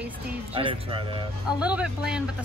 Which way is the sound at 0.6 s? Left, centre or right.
Centre.